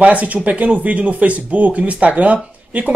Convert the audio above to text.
Vai assistir um pequeno vídeo no Facebook, no Instagram e